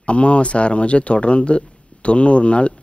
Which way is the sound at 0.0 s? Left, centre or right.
Left.